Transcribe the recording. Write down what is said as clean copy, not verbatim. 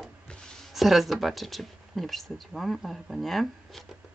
Zaraz zobaczę, czy nie przesadziłam, ale chyba nie.